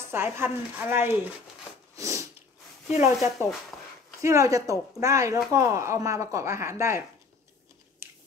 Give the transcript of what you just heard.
สายพันธุ์อะไร ที่เราจะตกได้แล้วก็เอามาประกอบอาหารได้